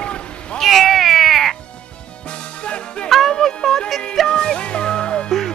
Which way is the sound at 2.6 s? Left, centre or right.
Left.